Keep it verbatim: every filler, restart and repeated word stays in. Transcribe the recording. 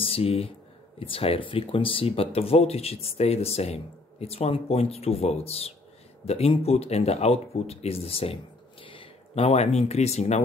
See, it's higher frequency, but the voltage, it stays the same. It's one point two volts. The input and the output is the same. Now I'm increasing. Now.